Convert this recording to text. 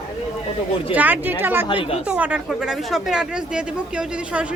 কত গর্জিয়াস। যার যেটা লাগবে দ্রুত অর্ডার করবেন। আমি শপের অ্যাড্রেস দিয়ে দেবো, কেউ যদি সরাসরি।